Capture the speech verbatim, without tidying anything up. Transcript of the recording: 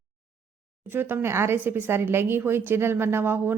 જો તમને આ રેસીપી સારી લાગી હોય, ચેનલમાં નવા હો.